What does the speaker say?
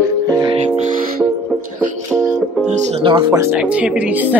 All right. This is the Northwest Activity Center.